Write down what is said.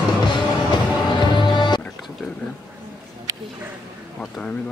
Märksa tööle, jah. Vaatame, mida.